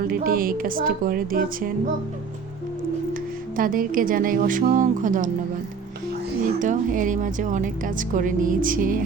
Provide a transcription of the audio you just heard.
Already এই কাজটি করে দিয়েছেন, তাদেরকে জানাই অসংখ্য ধন্যবাদ। এই তো এরই মাঝে অনেক কাজ করে নিয়েছি।